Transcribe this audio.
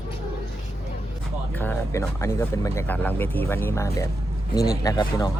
ครับพี่น้อง อันนี้ก็เป็นบรรยากาศหลังเวทีวันนี้มาแบบมินินะครับพี่น้อง